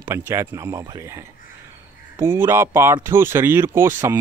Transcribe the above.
पंचायतनामा भरे हैं। पूरा पार्थिव शरीर को।